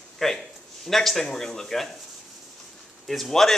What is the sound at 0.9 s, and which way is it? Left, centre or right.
Speech, centre.